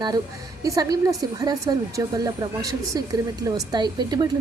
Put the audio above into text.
ఈ సమయంలో సింహరాశి వారి ఉద్యోగాల్లో ప్రమోషన్స్, ఇంక్రిమెంట్లు వస్తాయి. పెట్టుబడులు.